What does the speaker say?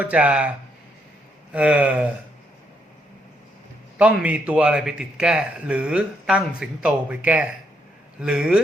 จะ ต้องมีตัวอะไรไปติดแก้ หรือตั้งสิงโตไปแก้ หรือ